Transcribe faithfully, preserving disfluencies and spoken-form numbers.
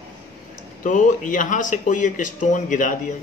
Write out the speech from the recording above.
तो यहाँ से कोई एक स्टोन गिरा दिया।